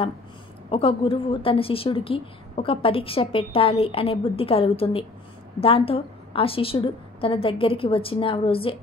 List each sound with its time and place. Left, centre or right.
0.7 s a woman's voice: left